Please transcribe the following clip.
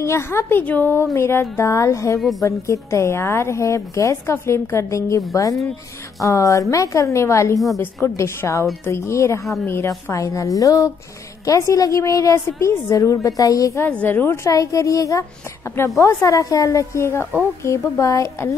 यहाँ पे जो मेरा दाल है वो बनके तैयार है। अब गैस का फ्लेम कर देंगे बंद और मैं करने वाली हूँ अब इसको डिश आउट। तो ये रहा मेरा फाइनल लुक। कैसी लगी मेरी रेसिपी ज़रूर बताइएगा, ज़रूर ट्राई करिएगा। अपना बहुत सारा ख्याल रखिएगा। Okay, bye bye, अल्लाह।